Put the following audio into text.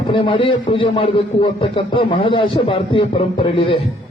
ಮಾಡಿ ಪೂಜೆ ಮಾಡಬೇಕು ಅಂತಕ್ಕಂಥ ಮಹದಾಶೆ ಭಾರತೀಯ ಪರಂಪರೆಯಲ್ಲಿದೆ.